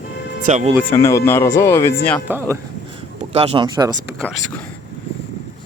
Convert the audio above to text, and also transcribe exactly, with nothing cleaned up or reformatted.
Ця вулиця неодноразово відзнята, але покажу вам ще раз Пекарську.